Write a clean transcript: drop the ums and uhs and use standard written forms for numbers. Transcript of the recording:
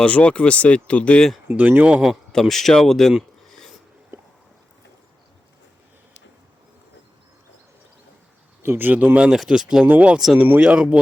Флажок висить туди, до нього, там ще один. Тут вже до мене хтось планував, це не моя робота.